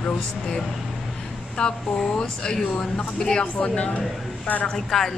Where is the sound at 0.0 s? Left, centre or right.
Left.